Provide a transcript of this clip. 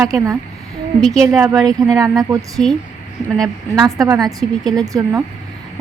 থাকে না। বিকেলে আবার এখানে রান্না করছি, মানে নাস্তা বানাচ্ছি বিকেলের জন্য।